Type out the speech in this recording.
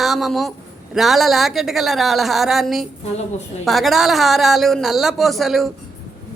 నామము, రాళ్ల లాకెట్ గల రాళ్ల హారాన్ని, పగడాల హారాలు, నల్లపూసలు.